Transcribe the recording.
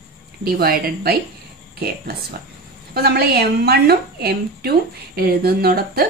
Divided by k plus 1. അപ്പോൾ നമ്മൾ M വണ്ണും എം ടു എഴുതുന്നിടത്ത്.